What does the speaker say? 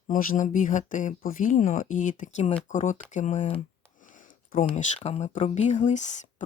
Можна бігати повільно і такими короткими проміжками. Пробіглись.